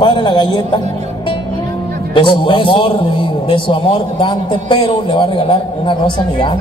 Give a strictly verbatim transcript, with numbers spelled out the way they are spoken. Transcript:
Padre la galleta de su amor, de su amor Dante, pero le va a regalar una rosa a mi Dante.